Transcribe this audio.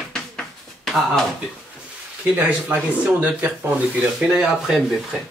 à AB. كاين اللي غيشوف la question ديال perpendiculaire، فين هي A prime B prime؟